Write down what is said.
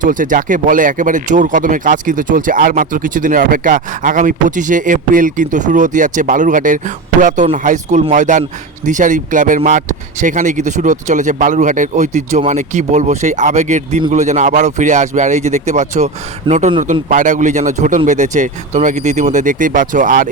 চলছে, যাকে বলে একেবারে জোর কদমে কাজ কিন্তু চলছে। আর মাত্র কিছুদিনের অপেক্ষা, আগামী 25শে এপ্রিল কিন্তু শুরু হতে যাচ্ছে বালুরঘাটের পুরাতন হাই স্কুল ময়দান, দিশারি ক্লাবের মাঠ, সেখানেই কিন্তু শুরু হতে চলেছে বালুরঘাটের ঐতিহ্য। মানে কি বলবো, সেই আবেগের দিনগুলো যেন আবারও ফিরে আসবে। আর এই যে দেখতে পাচ্ছ নতুন নতুন পায়রাগুলি যেন ঝোটন বেঁধেছে, তোমরা কিন্তু ইতিমধ্যে দেখতেই পাচ্ছ। আর